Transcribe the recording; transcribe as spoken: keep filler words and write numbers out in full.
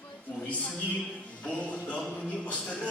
Уві сні Бог дав мені остереження.